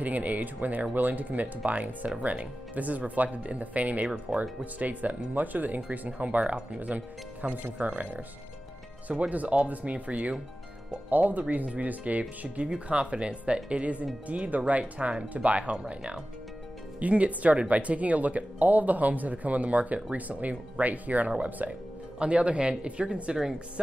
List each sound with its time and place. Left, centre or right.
0.0 s speech: right
7.4 s speech: right
7.9 s speech: right
9.3 s speech: right
12.6 s speech: right
22.2 s speech: right